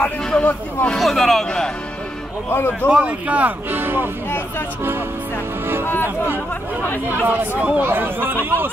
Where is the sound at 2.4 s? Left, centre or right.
Left.